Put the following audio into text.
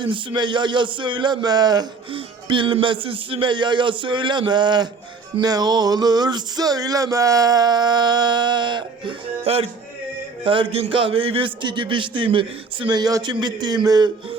Sümeyya'ya söyleme. Bilmesin Sümeyya'ya söyleme. Ne olur söyleme. Her gün kahveyi viski gibi içtiğimi, Sümeyye için bittiğimi.